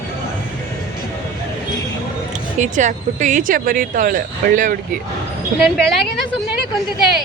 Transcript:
ಈಚೆ ಹಾಕ್ಬಿಟ್ಟು ಈಚೆ ಬರೀತಾವಳೆ, ಒಳ್ಳೆ ಹುಡುಗಿ. ನಾನು ಬೆಳಗ್ಗೆನ ಸುಮ್ಮನೆ ಕುಂತಿದ್ದೆ.